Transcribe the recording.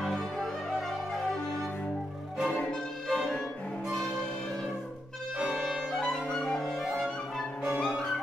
(no speech)